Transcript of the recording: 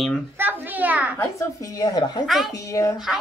Sophia. Hi, Sophia. 해봐. Hi, Sophia. Hi.